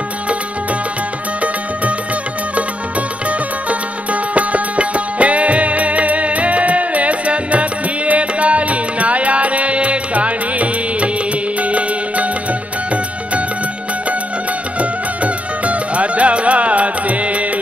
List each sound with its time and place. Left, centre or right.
4.1 s music: right
14.8 s music: right